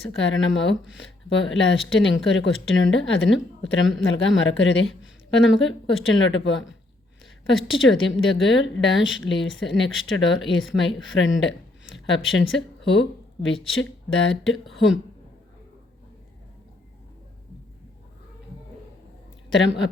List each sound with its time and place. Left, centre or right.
0.2 s speech: left
19.5 s speech: left